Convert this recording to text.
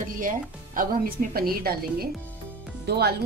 कर लिया है। अब हम इसमें पनीर डालेंगे। 2 आलू।